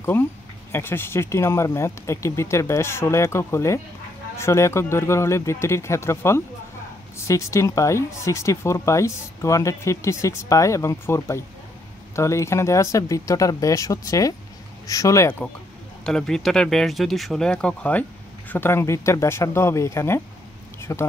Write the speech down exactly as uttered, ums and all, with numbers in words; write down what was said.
একশো ছেষট্টি নম্বর ম্যাথ, একটি বৃত্তের ব্যাস ষোলো একক হলে ষোলো একক দৈর্ঘ্য হলে বৃত্তটির ক্ষেত্রফল sixteen pi, sixty four pi, two hundred fifty six pi এবং ফোর পাই। তাহলে এখানে দেওয়া আছে বৃত্তটার ব্যাস হচ্ছে ষোলো একক। তাহলে বৃত্তটার ব্যাস যদি ষোলো একক হয়, সুতরাং বৃত্তের ব্যাসার্ধ হবে এখানে, সুতরাং।